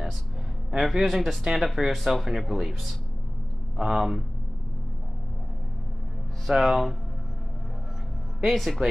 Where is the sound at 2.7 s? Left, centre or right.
Centre.